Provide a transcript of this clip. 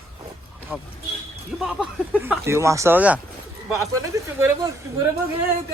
ये बाबा. ते मासा बघा. मासा नाही, ते चिंबोरे बघ, चिंबोरे बघ हे.